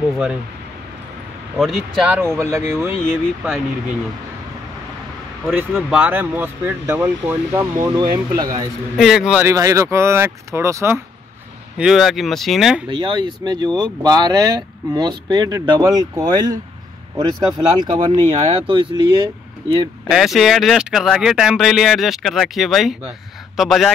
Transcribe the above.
Over हैं और जी 4 over लगे हुए हैं, ये भी पायनियर के ही हैं। और इसमें 12 MOSFET double coil का मोनो एम्प लगा है इसमें। एक बारी भाई रुको थोड़ा सा, ये की मशीन है भैया। इसमें जो 12 MOSFET double coil, और इसका फिलहाल कवर नहीं आया तो इसलिए ये ऐसे एडजस्ट कर रखी है, टेम्परेरी एडजस्ट कर रखी है भाई। बस। तो बजा।